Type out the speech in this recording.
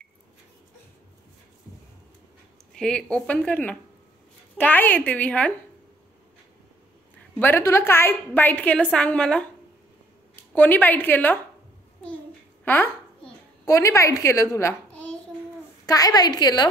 हे open कर ना. काय येते विहान? बरं, तुला काय बाईट केलं सांग मला. कोणी बाईट केलं? हा, कोणी बाईट केलं तुला? काय बाईट केलं?